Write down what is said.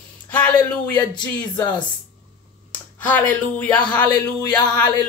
Hallelujah, Jesus. Hallelujah, hallelujah, hallelujah.